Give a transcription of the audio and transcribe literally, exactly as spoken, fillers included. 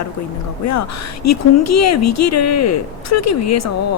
다루고 있는 거고요. 이 공기의 위기를 풀기 위해서.